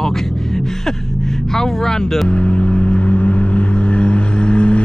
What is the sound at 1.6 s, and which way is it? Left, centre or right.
Speech, centre.